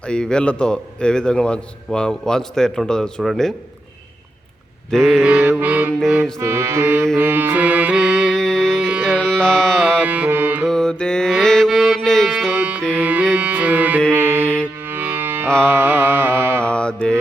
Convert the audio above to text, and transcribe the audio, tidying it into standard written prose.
ఈ వేళ్ళతో ఏ విధంగా వాంచితే ఎట్లుంటుందో చూడండి. దేవుణ్ణి స్తుతించుడి ఎల్లప్పుడూ, దేవుణ్ణి స్తుతించుడి. ఆ.